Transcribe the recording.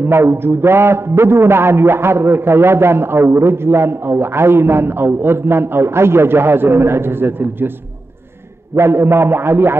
الموجودات بدون أن يحرك يدا أو رجلا أو عينا أو أذنا أو أي جهاز من أجهزة الجسم. والإمام علي.